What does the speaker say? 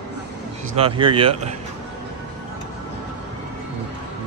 She's not here yet.